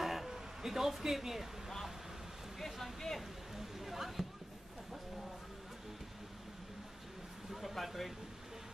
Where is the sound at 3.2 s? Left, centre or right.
Centre.